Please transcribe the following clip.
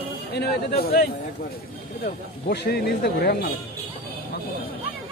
বসে নিচ দিয়ে ঘুরে আন না।